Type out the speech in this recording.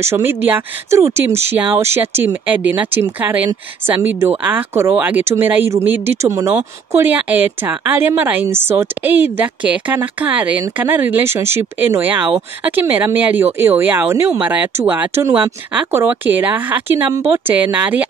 Social media through team ciao cia Team Eddie na Team Karen. Samidoh akorwo agĩtũmĩra irumi nditũ mũno kũrĩa eta arĩa mara insult either ke kana Karen kana relationship ĩno yao, akĩmera mĩario ĩyo yao nĩ ũmaraya tu wa tũnua. Akorwo akĩra akina Mbote na arĩa.